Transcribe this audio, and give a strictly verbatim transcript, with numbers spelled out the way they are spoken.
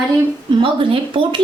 મગને પોટલી.